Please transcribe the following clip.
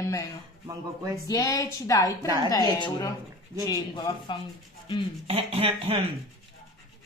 Nemmeno. Manco questo. 10, dai, 30 Dai, 10 euro. Euro. 10 5, vaffanculo.